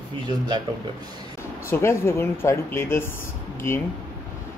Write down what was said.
We just blacked out there. So guys, we are going to try to play this game.